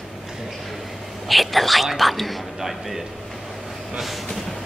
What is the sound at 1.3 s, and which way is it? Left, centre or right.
Speech, centre.